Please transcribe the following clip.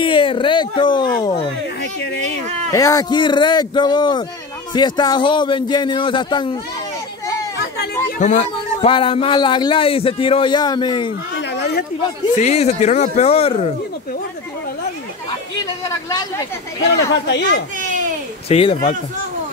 Es recto. Es aquí recto, vos. Si está joven, Jenny, no estás tan... Como para más la Gladys se tiró ya, men. ¿Y la Gladys se tiró aquí? Sí, se tiró en la peor. Sí, no peor, se tiró la Gladys. Aquí le dio la Gladys. Pero le falta ahí. Sí, le falta.